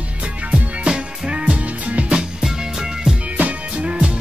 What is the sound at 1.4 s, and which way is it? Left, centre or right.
Music, right.